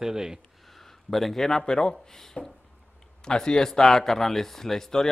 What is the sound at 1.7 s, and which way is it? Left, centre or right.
Speech, left.